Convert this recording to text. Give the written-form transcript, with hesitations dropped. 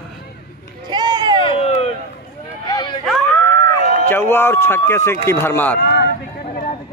चौवा और छक्के से की भरमार।